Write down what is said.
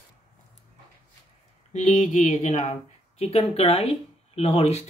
लीजिए जनाब, चिकन कढ़ाई लाहौरी।